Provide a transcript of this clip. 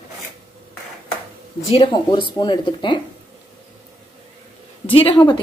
ஜீரகம் ஒரு ஸ்பூன் எடுத்துக்கிட்டேன். ஜீரகம்.